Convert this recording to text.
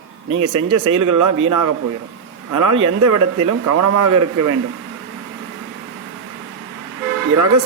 நீங்கள் செஞ்ச செயல்கள்லாம் வீணாக போயிடும். அதனால் எந்த விடத்திலும் கவனமாக இருக்க வேண்டும்.